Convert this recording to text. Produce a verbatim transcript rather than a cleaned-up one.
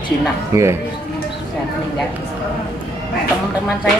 Cina. Nggih. Sudah meninggal. Teman-teman saya.